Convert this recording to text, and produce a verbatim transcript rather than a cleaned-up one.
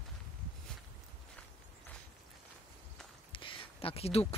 Так, йду к